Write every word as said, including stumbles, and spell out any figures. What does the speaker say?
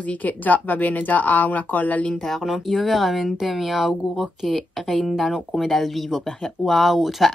Così che già va bene, già ha una colla all'interno. Io veramente mi auguro che rendano come dal vivo, perché wow, cioè.